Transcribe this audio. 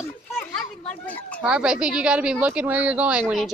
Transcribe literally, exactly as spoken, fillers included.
Harvard, I think you gotta be looking where you're going when you